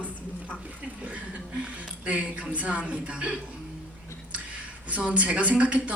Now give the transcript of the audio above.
같습니다. 네, 감사합니다. 우선 제가 생각했던